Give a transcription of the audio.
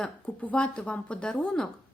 Купувати вам подарунок.